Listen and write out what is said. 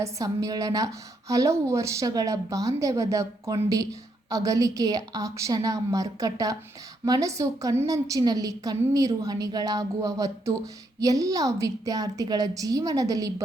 ಸಮ್ಮಿಳನ, ಹಲವು ವರ್ಷಗಳ ಬಾಂಧವ್ಯದ ಕೊಂಡಿ. ಅಗಲಿಕೆಯ ಆ ಕ್ಷಣ ಮರ್ಕಟ. ಮನಸ್ಸು ಕಣ್ಣಂಚಿನಲ್ಲಿ ಕಣ್ಣೀರು ಹನಿಗಳಾಗುವ ಹೊತ್ತು ಎಲ್ಲ ವಿದ್ಯಾರ್ಥಿಗಳ ಜೀವನದಲ್ಲಿ.